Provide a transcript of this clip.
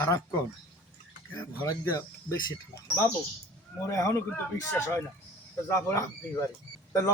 খারাপ কর ভরাক দিয়া বেশি। বাবু, মোর এখনো কিন্তু বিশ্বাস হয় না। তা জাফর আপনি বাড়ি।